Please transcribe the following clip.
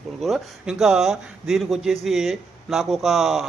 ఇంకా దీనికి వచ్చేసి నాకు ఒక.